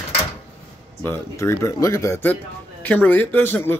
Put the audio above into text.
But three, but look at that. That, Kimberly, it doesn't look.